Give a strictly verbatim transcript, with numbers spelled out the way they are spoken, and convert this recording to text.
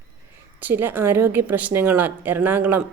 ചില ആരോഗ്യ പ്രശ്നങ്ങളാൽ എറണാകുളം.